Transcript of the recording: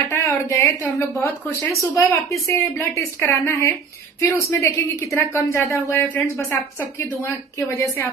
और गए तो हम लोग बहुत खुश हैं। सुबह वापस से ब्लड टेस्ट कराना है, फिर उसमें देखेंगे कितना कम ज्यादा हुआ है। फ्रेंड्स, बस आप सबकी दुआ की वजह से। आप।